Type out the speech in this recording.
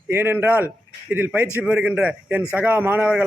ஏனென்றால் இதில் பயிற்சி பெறுகின்ற என் சகா மாணவர்கள்.